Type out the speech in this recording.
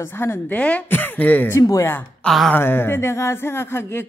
하는데 예. 진보야. 아, 예. 근데 내가 생각하기에.